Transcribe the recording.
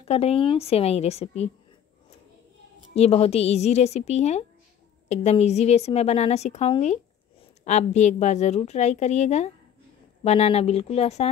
कर रही हूँ सेवई रेसिपी। ये बहुत ही इजी रेसिपी है, एकदम इजी वे से मैं बनाना सिखाऊंगी। आप भी एक बार ज़रूर ट्राई करिएगा, बनाना बिल्कुल आसान।